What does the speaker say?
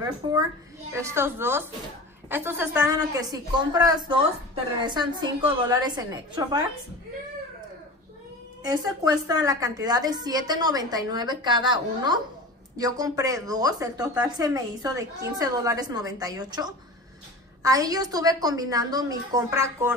Neverfull. Estos dos. Estos están en lo que si compras dos, te regresan $5 en extra bucks. Este cuesta la cantidad de $7.99 cada uno. Yo compré dos, el total se me hizo de $15.98. Ahí yo estuve combinando mi compra con